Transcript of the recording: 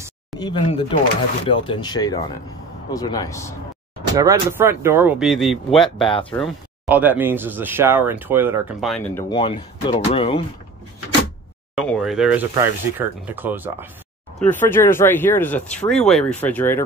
Even the door has a built-in shade on it. Those are nice. Now right at the front door will be the wet bathroom. All that means is the shower and toilet are combined into one little room. Don't worry, there is a privacy curtain to close off. The refrigerator's right here. It is a three-way refrigerator.